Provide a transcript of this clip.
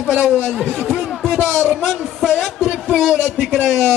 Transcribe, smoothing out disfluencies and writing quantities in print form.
الأول في انتظار من سيضرب في أولى الذكريات.